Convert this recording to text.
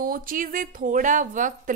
तो चीजें थोड़ा वक्त।